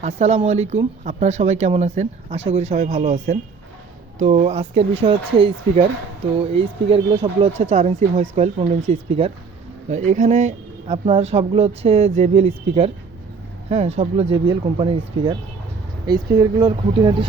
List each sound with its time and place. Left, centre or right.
0.0 s speech: right